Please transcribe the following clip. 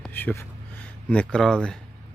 Щоб не крали.